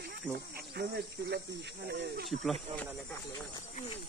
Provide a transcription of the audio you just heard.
ထံပျီ.